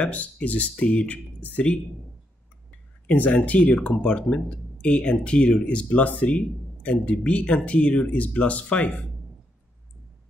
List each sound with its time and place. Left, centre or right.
0.0 s speech: left
3.1 s speech: left